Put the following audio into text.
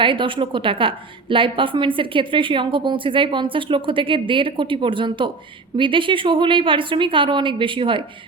প্রায় 10 লক্ষ টাকা। লাইভ পারফরমেন্সের ক্ষেত্রে সেই অঙ্ক পৌঁছে যায় 50 লক্ষ থেকে 1.5 কোটি পর্যন্ত। বিদেশি শো হলেই পারিশ্রমিক আরও অনেক বেশি হয়।